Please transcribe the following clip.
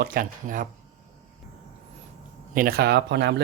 สกันนะครับ นี่นะครับพอน้ำ